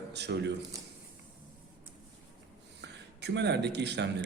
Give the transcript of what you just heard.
Söylüyorum. Kümelerdeki işlemleri.